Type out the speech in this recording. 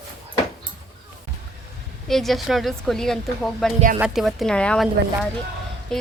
ಈಗ ಜಸ್ಟ್ ನೋಡ್ರಿ, ಸ್ಕೂಲಿಗಂತೂ ಹೋಗಿ ಬಂದೆ. ಮತ್ತು ಇವತ್ತು ನಾಳೆ ಒಂದು ಬಂದಾವ್ರಿ. ಈಗ.